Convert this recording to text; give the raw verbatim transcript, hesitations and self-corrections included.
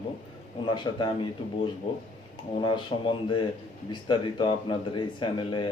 ওনার সাথে আমি একটু বসবো, ওনার সম্বন্ধে বিস্তারিত আপনাদের এই চ্যানেলে।